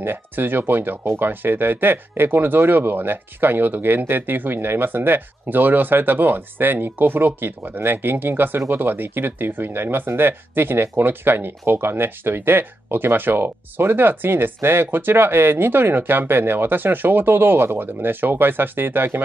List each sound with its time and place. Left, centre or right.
0.0 s speech: right